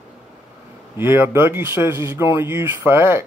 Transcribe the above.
Yeah, Dougie says he's going to use facts.